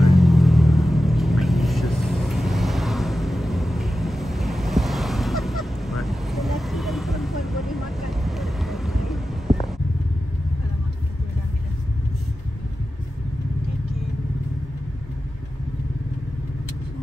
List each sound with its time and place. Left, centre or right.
0.0 s vehicle: centre